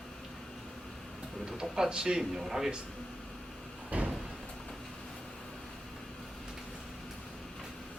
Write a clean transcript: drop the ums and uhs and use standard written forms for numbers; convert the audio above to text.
여기도 똑같이 입력을 하겠습니다.